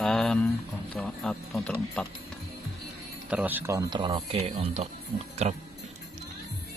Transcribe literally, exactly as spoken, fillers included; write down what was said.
Kontrol A, kontrol empat, terus kontrol G untuk ngegrep.